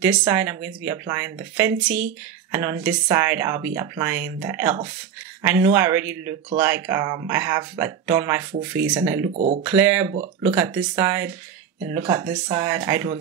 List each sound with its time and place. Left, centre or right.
0.2 s speech: centre
9.3 s speech: right
9.6 s speech: centre